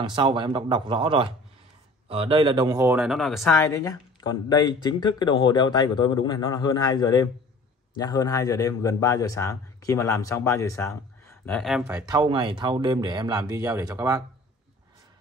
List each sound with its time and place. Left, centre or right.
0.0 s speech: centre
3.5 s speech: centre
12.1 s speech: centre